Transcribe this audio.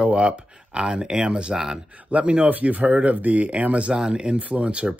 Up on Amazon. Let me know if you've heard of the Amazon Influencer.